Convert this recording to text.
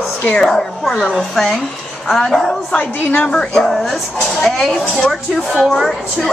Scared here, poor little thing. Noodle's ID number is A424.